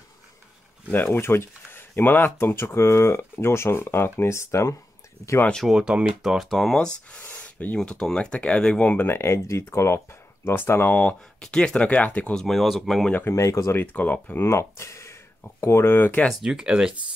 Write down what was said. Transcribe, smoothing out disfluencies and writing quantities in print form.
De úgy, hogy én már láttam, csak gyorsan átnéztem. Kíváncsi voltam, mit tartalmaz. Így mutatom nektek, elvileg van benne egy ritka lap. De aztán akik értenek a játékhoz, majd azok megmondják, hogy melyik az a ritka lap. Na, akkor kezdjük. Ez egy